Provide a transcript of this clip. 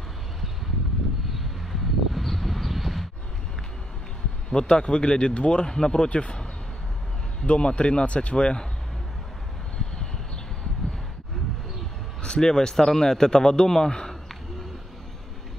Вот так выглядит двор напротив дома 13В. С левой стороны от этого дома.